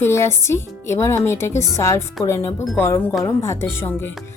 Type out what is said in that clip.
ফিরে আসছি। এবার আমি এটাকে সার্ভ করে নেব গরম গরম ভাতের সঙ্গে।